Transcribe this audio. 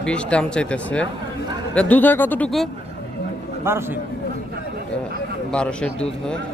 20 দাম চাইতেছে। এটা দুধ হয় কতটুকু? 1200। 1200 দুধ হয়।